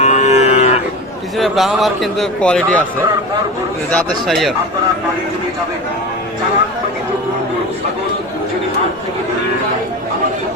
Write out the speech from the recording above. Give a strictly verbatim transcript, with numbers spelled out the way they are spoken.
কিছুটা ব্রাহ্মার কিন্তু কোয়ালিটি আছে, জাতের সাইয়ার।